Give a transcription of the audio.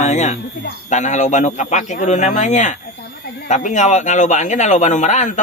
Tanah loba nu kapake kudu namanya. Tapi ngalobaan ge loba nu merantau.